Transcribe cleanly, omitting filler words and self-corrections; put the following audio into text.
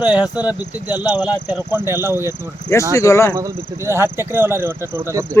ಹೆಸರು ಬಿತ್ತಿದ್ದೆಲ್ಲ ಹೊಲ ತೆರ್ಕೊಂಡು ಎಲ್ಲ ಹೋಗೈತೆ ನೋಡ್ರಿ. ಎಷ್ಟು ಇದು ಹೊಲ? ಇದು 10 ಎಕರೆ ಹೊಲ ರೀ ಒಟ್ಟ ಟೋಟಲ್.